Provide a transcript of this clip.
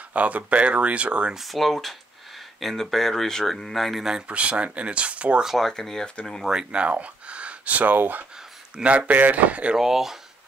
The batteries are in float, and the batteries are at 99%, and it's 4 o'clock in the afternoon right now. So not bad at all.